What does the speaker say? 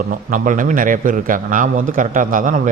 வரணும். நம்மளை நம்பி நிறைய பேர் இருக்காங்க. நாம் வந்து கரெக்டாக இருந்தால் தான் நம்மளை.